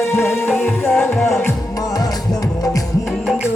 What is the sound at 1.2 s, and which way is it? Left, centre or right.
Music, left.